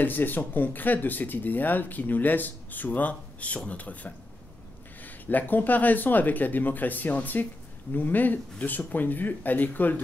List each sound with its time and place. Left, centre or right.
0.0 s speech: left